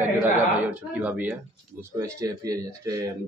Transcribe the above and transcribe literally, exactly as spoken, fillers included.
जो राजा भाई और छोटकी भाभी है उसको स्टे स्टे।